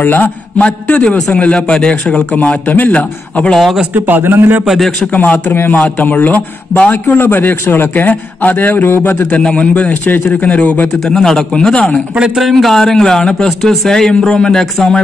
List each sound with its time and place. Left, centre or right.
0.0 s a man's voice: left
0.6 s a man's voice: left
3.5 s a man's voice: centre
3.9 s a man's voice: right
5.1 s a man's voice: left
9.3 s a man's voice: left
10.9 s a man's voice: centre
12.2 s a man's voice: centre